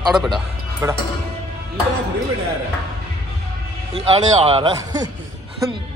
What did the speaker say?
अरे बेटा बेटा अरे आ रहा है।